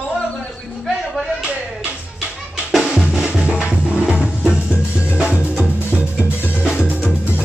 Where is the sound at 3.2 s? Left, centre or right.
Right.